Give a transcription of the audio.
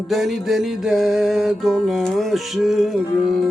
Deli deli de dolaşırım.